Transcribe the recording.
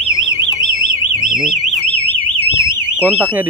Nah, ini kontaknya di.